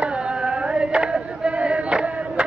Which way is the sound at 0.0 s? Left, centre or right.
Centre.